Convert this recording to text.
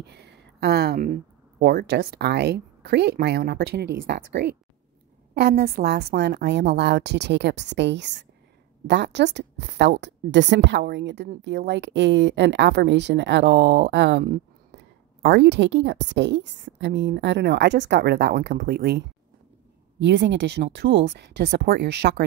Or just I create my own opportunities. That's great. And this last one, I am allowed to take up space. That just felt disempowering. It didn't feel like an affirmation at all. Are you taking up space? I mean, I don't know. I just got rid of that one completely. Using additional tools to support your chakra.